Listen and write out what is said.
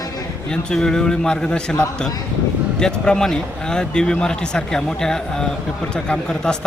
यांचं वेळोवेळी मार्गदर्शन लाभतं. त्याचप्रमाणे दिव्य मराठीसारख्या मोठ्या पेपरचं काम करत असताना.